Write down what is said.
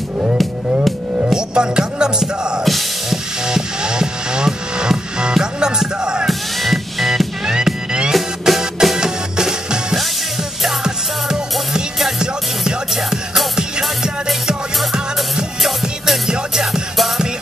오빤 강남스타일. 강남스타일. 낮에는 따사로운 인간적인 여자, 커피 한 잔에 여유를 아는 품격 있는 여자, 밤이.